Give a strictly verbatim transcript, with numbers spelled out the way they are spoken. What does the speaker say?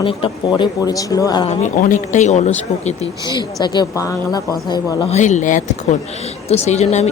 অনেকটা পরে পড়েছিল, আর আমি অনেকটাই অলস প্রকৃতি, যাকে বাংলা কথায় বলা হয় ল্যাদখোর। তো সেই জন্য আমি।